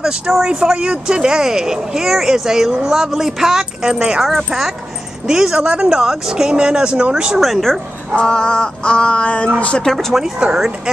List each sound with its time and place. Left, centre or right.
0.0 s speech: centre
4.2 s a woman's voice: centre
7.3 s a woman's voice: centre
8.2 s a sound: centre
10.1 s a woman's voice: centre